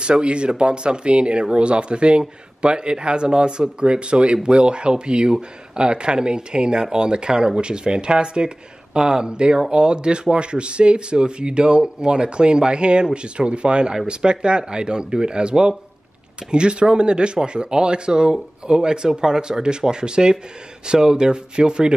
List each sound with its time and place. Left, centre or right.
0.0 s speech: right